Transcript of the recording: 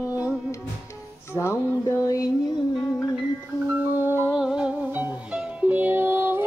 Dòng đời như thơ. Nhớ.